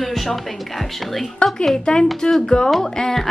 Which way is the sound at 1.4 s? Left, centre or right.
Left.